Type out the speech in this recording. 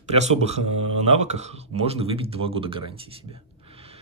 При особых навыках можно выбить 2 года гарантии себе.